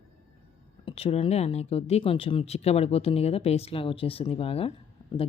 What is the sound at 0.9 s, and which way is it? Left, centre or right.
Speech, centre.